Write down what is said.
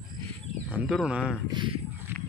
வந்துடும்ண்ணா.